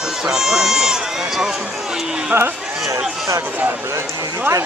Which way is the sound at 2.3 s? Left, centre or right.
Right.